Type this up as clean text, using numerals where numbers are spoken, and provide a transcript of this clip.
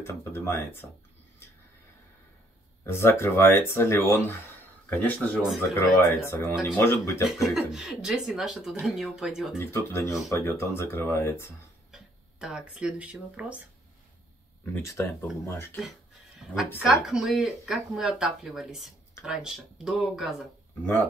Поднимается. Закрывается ли он? Конечно же, он закрывается. Да. Он не может быть открытым. Джесси наша туда не упадет. Никто туда не упадет, он закрывается. Так, следующий вопрос. Мы читаем по бумажке. А как мы отапливались раньше, до газа? Мы